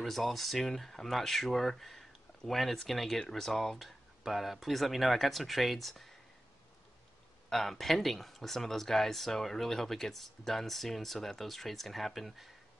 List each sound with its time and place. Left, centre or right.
0.0 s speech: centre
7.4 s speech: centre